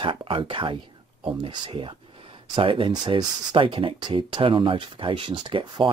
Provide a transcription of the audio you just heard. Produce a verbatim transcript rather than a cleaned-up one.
Tap OK on this here. So it then says stay connected, turn on notifications to get five.